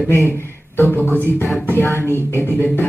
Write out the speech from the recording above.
Me, dopo così tanti anni, è diventato.